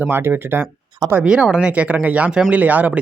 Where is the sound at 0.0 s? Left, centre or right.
Right.